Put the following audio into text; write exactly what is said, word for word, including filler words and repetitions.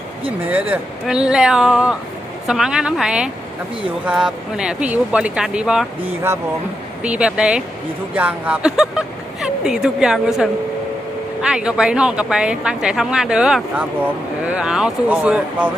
ยิ้มเหเด้อ เป็นแล้วสมัครงานน้ำไผ่ น้ำพี่อิ๋วครับ มื้อไหนพี่อิ๋วบริการดีบ่ ดีครับผม ดีแบบใด ดีทุกอย่างครับ ดีทุกอย่างเลยฉันอ้ายก็ไปน้องก็ไปตั้งใจทำงานเด้อ ครับผม เออเอาสู้สู้ เบา